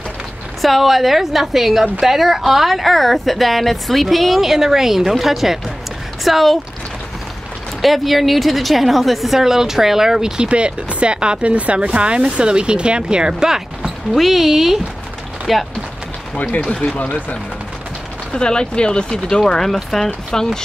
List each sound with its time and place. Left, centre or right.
0.6 s a woman's voice: centre
7.8 s a woman's voice: centre
9.4 s speech: centre
14.1 s a woman's voice: centre
16.6 s speech: left
18.3 s speech: left